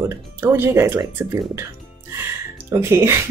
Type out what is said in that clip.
What would you guys like to build? Okay.